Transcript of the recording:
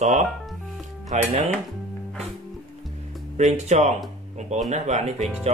ហើយនឹងប្រេងខ្យងបងប្អូនណាបាទនេះប្រេងខ្យង។